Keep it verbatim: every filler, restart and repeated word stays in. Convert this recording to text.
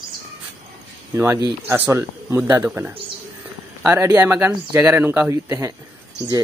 ᱱᱚᱣᱟ ᱜᱮ ᱟᱥᱚᱞ ᱢᱩᱫᱽᱫᱟ ᱫᱚ ᱠᱟᱱᱟ। ᱟᱨ ᱟᱹᱰᱤ ᱟᱭᱢᱟ ᱜᱟᱱ ᱡᱟᱭᱜᱟ ᱨᱮ ᱱᱚᱝᱠᱟ ᱦᱩᱭᱩᱜ ᱛᱟᱦᱮᱸᱫ ᱡᱮ।